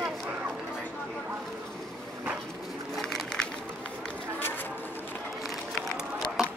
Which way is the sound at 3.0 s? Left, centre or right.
Centre.